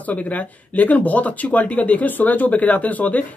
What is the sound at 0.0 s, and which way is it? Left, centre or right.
Speech, left.